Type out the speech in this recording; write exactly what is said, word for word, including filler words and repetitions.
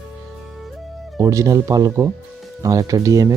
Original পালকো আর একটা DMX.